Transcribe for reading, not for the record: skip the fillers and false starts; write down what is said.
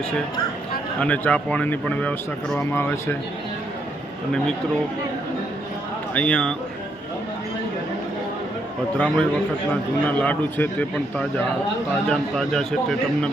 છે અને ચા પાણીની પણ વ્યવસ્થા કરવામાં આવે છે. અને મિત્રો, અહીંયા પધરામણી વખતના જૂના લાડુ છે, તે પણ તાજા તાજા ને તાજા છે, તે તમને.